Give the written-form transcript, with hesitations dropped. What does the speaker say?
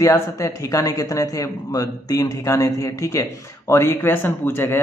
रियासतें, ठिकाने कितने थे? 3 ठिकाने थे, ठीक है। और ये क्वेश्चन पूछा गया।